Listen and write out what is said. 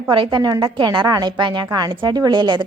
പുറകിൽ തന്നെ ഉണ്ട് കിണറാണ് ഇപ്പം ഞാൻ കാണിച്ച. അടിപൊളിയല്ലേ അത്?